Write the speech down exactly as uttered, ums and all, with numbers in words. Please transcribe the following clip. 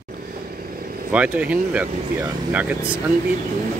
Weiterhin werden wir Nuggets anbieten.